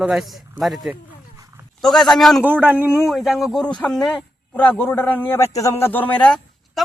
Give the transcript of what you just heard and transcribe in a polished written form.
Guys বাড়িতে। তো guys আমি এখন গরুটা নিমু, এই যে গরু সামনে পুরা গরুটা নিয়ে বাড়তে যাবো দৌড় মেরা।